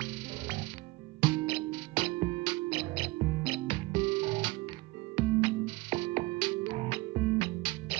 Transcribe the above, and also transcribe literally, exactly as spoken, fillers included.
(no speech)